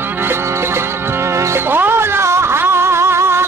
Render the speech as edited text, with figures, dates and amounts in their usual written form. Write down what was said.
ओ।